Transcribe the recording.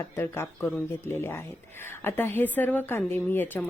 पातळ काप करून घेतलेले आहेत. आता हे सर्व कांदे मी याच्यामध्ये.